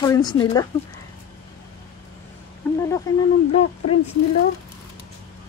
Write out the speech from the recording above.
Prince nila. Ang lalaki na ng Black Prince nila.